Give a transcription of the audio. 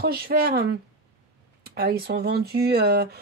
Croche-verts, ils sont vendus.